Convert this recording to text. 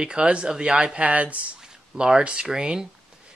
Because of the iPad's large screen,